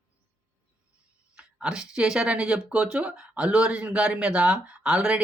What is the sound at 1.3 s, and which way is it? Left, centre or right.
Speech, centre.